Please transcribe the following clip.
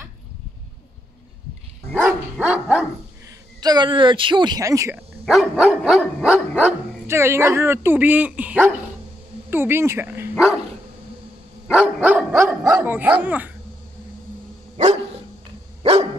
这个是秋田犬，这个应该是杜宾犬，好凶啊！